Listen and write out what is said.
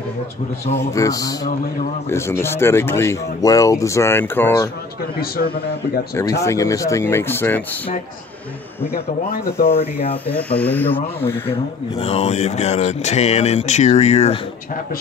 This is an aesthetically well-designed car. Everything in this thing makes sense. We got the Wine Authority out there for later on when you get home. You know, you've got a tan interior.